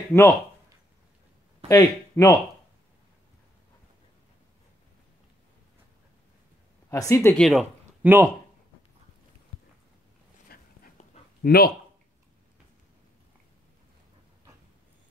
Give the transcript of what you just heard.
No. Ey, no. Así te quiero. No. No.